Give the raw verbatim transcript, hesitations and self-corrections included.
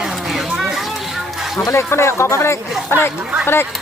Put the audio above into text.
Balik, balik, kau balik, balik, balik.